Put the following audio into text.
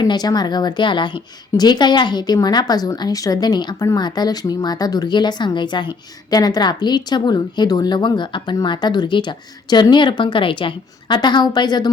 पडण्याच्या मार्गावरती आला आहे. जे काही आहे ते मनापासून आणि श्रद्धेने आपण माता लक्ष्मी, माता दुर्गेला सांगायचं आहे. त्यानंतर आपली इच्छा बोलून हे दोन लवंग आपण माता दुर्गेच्या चरणी अर्पण करायचे आहे. आता हा उपाय जर